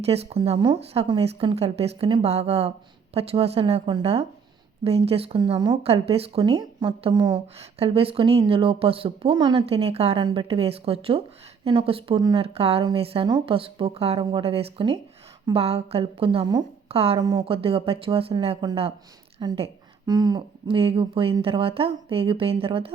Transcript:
చేసుకుందాము. సగం వేసుకుని కలిపేసుకుని బాగా పచ్చివాసన లేకుండా వేయించేసుకుందాము. కలిపేసుకుని మొత్తము కలిపేసుకుని ఇందులో పసుపు మనం తినే కారాన్ని బట్టి వేసుకోవచ్చు. నేను ఒక స్పూన్నర కారం వేసాను. పసుపు కారం కూడా వేసుకుని బాగా కలుపుకుందాము. కారము కొద్దిగా పచ్చివాసన లేకుండా అంటే వేగిపోయిన తర్వాత.